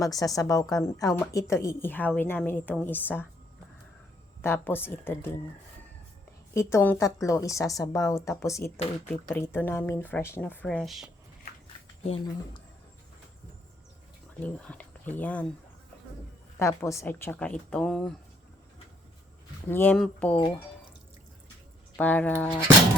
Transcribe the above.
Magsasabaw kami. Ito iihawin namin itong isa. Tapos ito din. Itong tatlo isasabaw. Tapos ito ipiprito namin fresh na fresh. Yan o. Ayan. Tapos at saka itong liempo para.